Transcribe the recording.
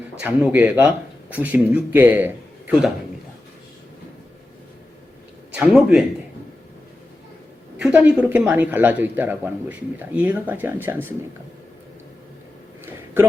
장로교회가 96개 교단입니다. 장로교회인데 교단이 그렇게 많이 갈라져 있다라고 하는 것입니다. 이해가 가지 않지 않습니까?